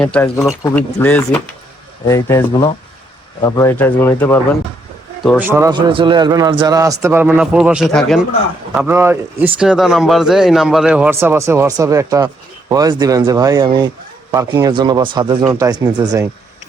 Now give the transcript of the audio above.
টাইলসগুলো খুবই গ্লেজি, এই টাইলসগুলো আপনারা এই টাইলসগুলো নিতে পারবেন। তো সরাসরি চলে আসবেন। আর যারা আসতে পারবেন না, প্রবাসে থাকেন, আপনারা স্ক্রিনে দেওয়া নাম্বার, যে এই নাম্বারে হোয়াটসঅ্যাপ আছে, হোয়াটসঅ্যাপে একটা ভয়েস দিবেন যে ভাই আমি পার্কিংয়ের জন্য বা ছাদের জন্য টাইলস নিতে চাই।